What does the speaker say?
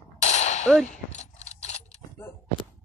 Öl.